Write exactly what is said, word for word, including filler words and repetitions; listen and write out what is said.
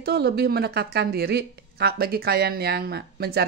Itu lebih mendekatkan diri bagi kalian yang mencari.